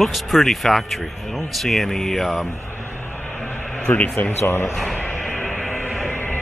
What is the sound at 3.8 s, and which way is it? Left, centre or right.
Speech, left.